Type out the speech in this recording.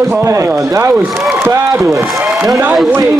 Calling on. That was fabulous. No, wait.